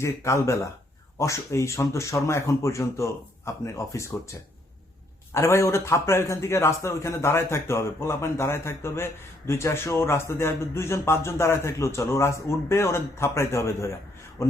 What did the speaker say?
যে কালবেলা এই সন্তোষ শর্মা এখন পর্যন্ত আপনি অফিস করছে। আরে ভাই, ওরা থাপড়ায় ওইখান থেকে রাস্তা ওইখানে দাঁড়ায় থাকতে হবে, পোলাপান দাঁড়ায় থাকতে হবে, 200-400 রাস্তা দিয়ে আসবে, দুইজন পাঁচজন দাঁড়ায় থাকলেও চলো, ও উঠবে, ওরা থাপড়াইতে হবে ধরে। ও।